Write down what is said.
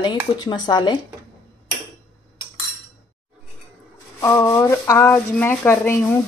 डालेंगे कुछ मसाले। और आज मैं कर रही हूँ।